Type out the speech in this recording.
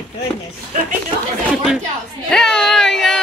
Goodness. There we go.